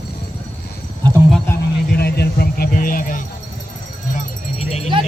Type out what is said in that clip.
Atong bata ng Lady Rider from Claveria kay murag inday-inday.